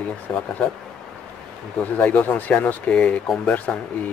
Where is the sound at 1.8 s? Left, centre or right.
Left.